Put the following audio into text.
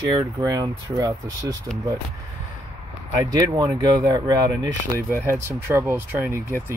Shared ground throughout the system, but I did want to go that route initially, but had some troubles trying to get the